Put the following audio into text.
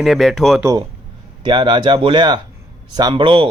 બેઠો હતો. ત્યાં રાજા બોલ્યા, સાંભળો.